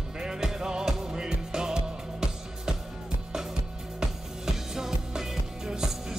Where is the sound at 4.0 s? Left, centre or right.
Centre.